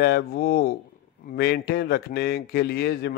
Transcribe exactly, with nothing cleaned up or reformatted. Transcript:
है वो मेंटेन रखने के लिए।